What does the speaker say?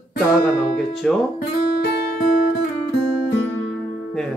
따가 나오겠죠. 네.